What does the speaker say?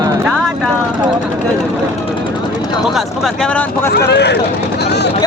Tata. Focus focus, cameraman focus করো।